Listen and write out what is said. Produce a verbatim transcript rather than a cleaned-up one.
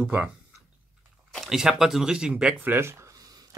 Super. Ich habe gerade so einen richtigen Backflash.